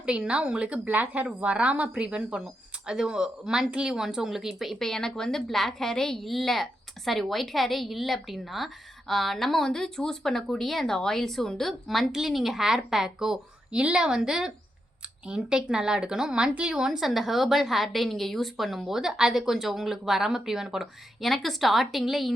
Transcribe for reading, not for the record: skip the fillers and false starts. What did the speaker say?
அப்படின்னா உங்களுக்கு black hair வராமல் ப்ரிவென்ட் பண்ணும். அது மந்த்லி ஒன்ஸ் உங்களுக்கு இப்போ எனக்கு வந்து பிளாக் ஹேரே இல்லை, சாரி, ஒயிட் ஹேரே இல்லை அப்படின்னா நம்ம வந்து சூஸ் பண்ணக்கூடிய அந்த ஆயில்ஸும் உண்டு. மந்த்லி நீங்கள் ஹேர் பேக்கோ இல்லை வந்து இன்டேக் நல்லா எடுக்கணும். மந்த்லி ஒன்ஸ் அந்த herbal hair dye நீங்கள் யூஸ் பண்ணும்போது அது கொஞ்சம் உங்களுக்கு வராமல் ப்ரிவென்ட் பண்ணும். எனக்கு ஸ்டார்டிங்கில்.